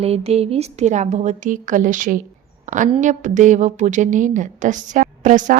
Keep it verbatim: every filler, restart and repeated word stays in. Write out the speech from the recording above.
देवी स्थिरा भवति कलशे। अन्यदेवपूजनेन तस्या प्रसाद।